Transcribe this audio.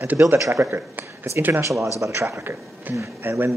And to build that track record, because international law is about a track record. And when